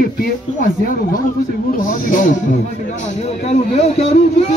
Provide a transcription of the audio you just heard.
1 a 0, vamos pro segundo round, vai pegar maneiro, eu quero ver, eu quero ver.